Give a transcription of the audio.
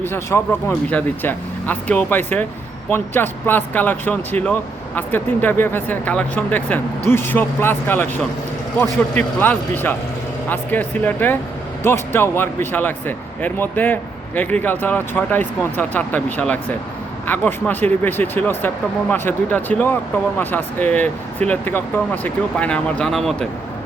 Visa, সব রকমের visa দিচ্ছে। আজকেও পাইছে 50+ কালেকশন ছিল। আজকে তিনটা ভিএফএস কালেকশন দেখছেন, 200+ কালেকশন, 65+ ভিসা। আজকে সিলেটে 10টা ওয়ার্ক ভিসা লাগছে, এর মধ্যে এগ্রিকালচার 6টা, স্পন্সর 4টা ভিসা লাগছে। আগস্ট মাসেরই বেশি ছিল, সেপ্টেম্বর মাসে 2টা ছিল, অক্টোবর মাসে সিলেট থেকে অক্টোবর মাসে কেউ পায় না আমার জানা মতে।